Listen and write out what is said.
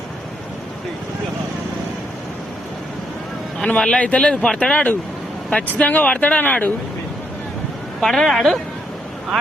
అని మళ్ళీ అయితే లేదు, పడతాడాడు, ఖచ్చితంగా పడతాడు అన్నాడు. పడడాడు.